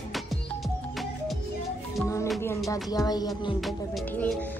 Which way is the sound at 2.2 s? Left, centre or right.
Centre.